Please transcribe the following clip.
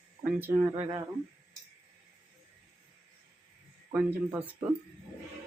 కొంచెం ఎర్రకారం, కొంచెం పసుపు.